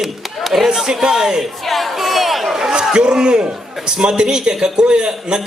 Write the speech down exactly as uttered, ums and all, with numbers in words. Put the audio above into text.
Рассекает в тюрьму. Смотрите, какое наказание.